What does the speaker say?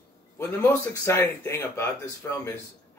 Well, the most exciting thing about this film is